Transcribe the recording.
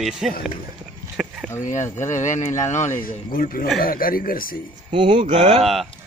હવે યાર ઘરે વેનીલા ન લઈ જાય. ગુલ્ફીનો કારીગર છે. હું ઘરે. હા.